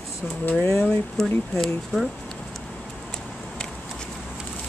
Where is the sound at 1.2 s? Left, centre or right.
Centre.